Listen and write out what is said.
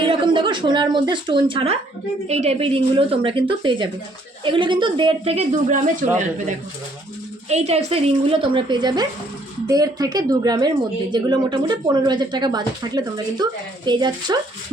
এরকম দেখো সোনার মধ্যে স্টোন ছাড়া এই টাইপের রিংগুলো তোমরা কিন্তু পেয়ে যাবে। এগুলো কিন্তু 1.5 থেকে 2 গ্রামে চলে আসবে। দেখো এই টাইপসের রিংগুলো তোমরা পেয়ে যাবে 1.5 থেকে 2 গ্রামের মধ্যে, যেগুলো মোটামুটি 15,000 টাকা বাজেট থাকলে তোমরা কিন্তু পেয়ে যাচ্ছ।